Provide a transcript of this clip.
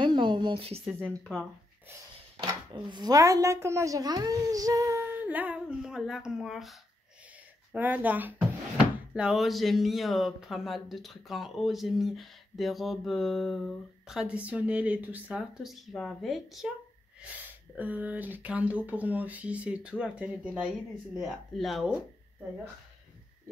Même mon fils les aime pas. Voilà comment je range l'armoire. Voilà. Là-haut, j'ai mis pas mal de trucs en haut. J'ai mis des robes traditionnelles et tout ça, tout ce qui va avec. Le cadeau pour mon fils et tout. Attenez Adélaïde, il est là-haut d'ailleurs.